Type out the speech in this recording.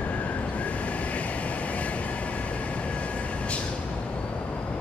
(no speech)